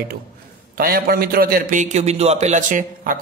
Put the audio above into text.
2. તો અહીંયા પણ મિત્રો, અત્યારે પી ક્યુ બિંદુ આપેલા છે. આ.